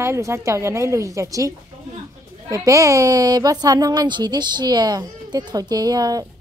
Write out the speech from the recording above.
Lù sao chào cho nó lù gì chào chi. Bé bé bắt sao nó ngăn chỉ đi xìa, cái thổi chế.